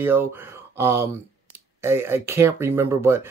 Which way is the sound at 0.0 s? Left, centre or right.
Centre.